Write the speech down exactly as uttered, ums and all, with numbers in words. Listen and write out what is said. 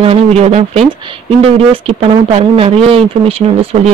Video தான் friends. இந்த video skip பண்ணாமல் பாருங்கள், நிறைய இன்ஃபர்மேஷன் வந்து சொல்லி.